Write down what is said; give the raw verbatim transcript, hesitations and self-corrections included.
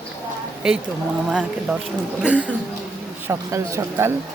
এই তো মহামায়াকে দর্শন করে সকাল সকাল।